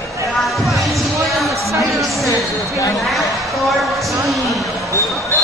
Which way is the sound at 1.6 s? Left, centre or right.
Right.